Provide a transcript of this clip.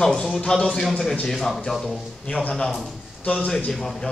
考书它都是用这个解法比较多，你有看到吗？都是这个解法比较。